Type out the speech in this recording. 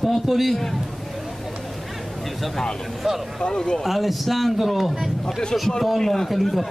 Popoli. Alessandro Cipollo, anche lui da